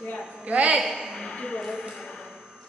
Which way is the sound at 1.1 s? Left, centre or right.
Centre.